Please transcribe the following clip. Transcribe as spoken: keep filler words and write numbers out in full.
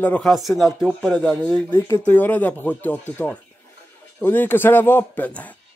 Och chassin och alltihopa det där. Men det gick inte att göra det på sjuttio- och åttio-tal. Och det gick att sälja vapen.